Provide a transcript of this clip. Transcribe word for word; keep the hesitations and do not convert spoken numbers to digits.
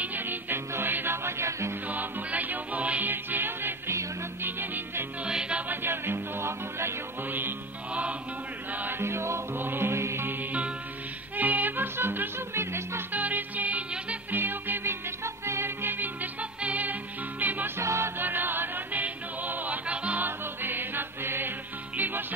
Tiña nin teto e dáballe alento a mula e o boi, e cheo de frío non tiña nin teto e dáballe alento a mula e o boi, a mula e o boi. E vosotros, humildes pastores, cheiños de frío, que vindes facer, que vindes facer? Vimos adorar ao neno acabado de nacer. Vimos.